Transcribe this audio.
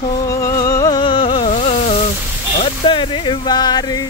हो दरबार।